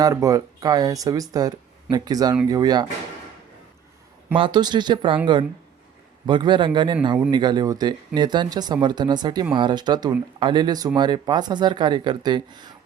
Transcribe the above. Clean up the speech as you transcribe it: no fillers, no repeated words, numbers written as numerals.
बळ काय आहे सविस्तर नक्की जाणून घेऊया. मातोश्रीचे प्रांगण भगव्या रंगाने न्हावून निघाले होते. नेत्यांच्या समर्थनासाठी महाराष्ट्रातून आलेले सुमारे 5000 कार्यकर्ते.